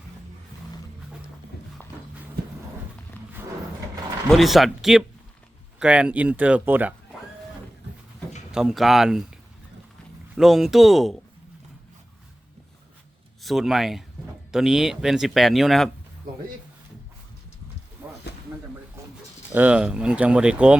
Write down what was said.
บริษัทกิฟแกรนอินเตอร์โปรดัก ทำการ ลงตู้ สูตรใหม่ ตัวนี้เป็น 18 นิ้วนะครับ ลงได้อีก มันจะไม่ได้ก้ม เออ มันจังบ่ได้โกม